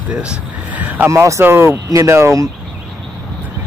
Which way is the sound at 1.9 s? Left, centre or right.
Right.